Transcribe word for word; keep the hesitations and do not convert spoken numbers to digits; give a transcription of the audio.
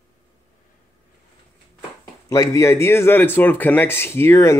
Like, the idea is that it sort of connects here and